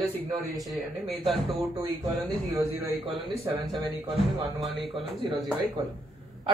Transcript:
Ignore చేసేయండి. మిగతా 2 2 equal ఉంది, 0 0 ఈక్వల్ ఉంది, 7 7 ఈక్వల్ ఉంది, 1 1 ఈక్వల్ ఉంది, 0 0 ఈక్వల్.